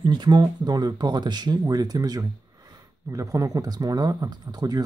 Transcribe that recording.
Uniquement dans le port rattaché où elle était mesurée. Donc la prendre en compte à ce moment-là, introduire.